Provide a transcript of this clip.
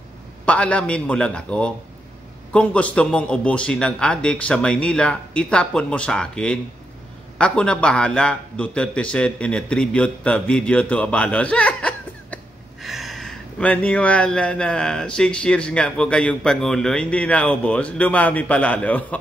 Paalamin mo lang ako. Kung gusto mong ubusin ang adik sa Maynila, itapon mo sa akin. Ako na bahala, Duterte said in a tribute video to Abalos. Maniwala na 6 years nga po kayong Pangulo, hindi na ubos, dumami pa lalo.